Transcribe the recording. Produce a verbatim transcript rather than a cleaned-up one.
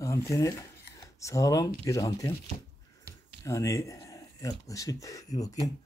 Anteni sağlam bir anten. Yani yaklaşık bir bakayım.